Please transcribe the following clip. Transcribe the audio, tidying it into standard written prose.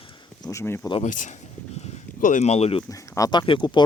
Дуже мені подобається. Коли він малолюдний. А так в яку пору.